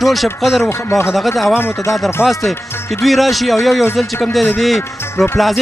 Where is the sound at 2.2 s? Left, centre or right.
Left.